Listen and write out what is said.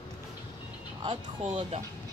от холода.